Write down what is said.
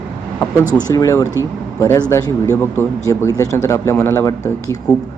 आपण सोशल मीडियावरती बऱ्याचदा असे व्हिडिओ बघतो, जे बघितल्यानंतर आपल्या मनाला वाटतं की खूप.